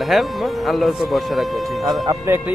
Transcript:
হ্যাঁ মা, আল্লাহর উপর ভরসা রাখবেন। আর আপনি একটা।